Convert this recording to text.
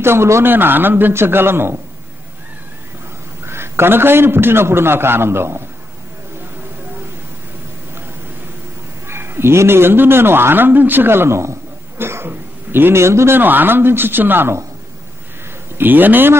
జీవితంలో నేను ఆనందించగలను కనుక ఆయన పుట్టినప్పుడు నాకు ఆనందం. ఈయన యందు నేను ఆనందించగలను, ఈయన యందు నేను ఆనందించుచున్నాను, ఈయనే.